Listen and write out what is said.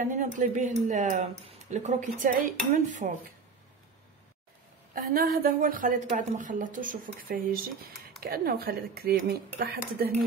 يعني نطلي به الكروكي تاعي من فوق. هنا هذا هو الخليط بعد ما خلطته، شوفوا كيفاه يجي كأنه خليط كريمي. راح تدهني.